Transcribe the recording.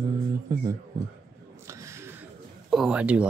Oh, I do like.